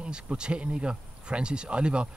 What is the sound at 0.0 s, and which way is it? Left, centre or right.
Speech, centre.